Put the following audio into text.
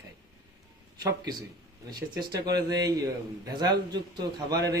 খায়, সব কিছুই। মানে সে চেষ্টা করে যে এই ভেজালযুক্ত খাবারের।